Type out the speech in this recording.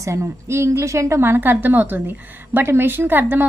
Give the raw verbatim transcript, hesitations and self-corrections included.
ఈ ఇంగ్లీష్ ఏంటో మనకు అర్థమవుతుంది, బట్ మెషిన్కి అర్థం.